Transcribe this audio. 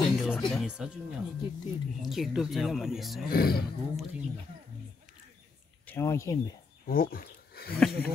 ཅིག་ཏུ་ཙ་ན་མ་ནི་ས། ཕྲེང་བ་མཁྱེན་པས།